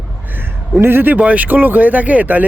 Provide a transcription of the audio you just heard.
উনি যদি বয়স্ক লোক হয়ে থাকে তাহলে।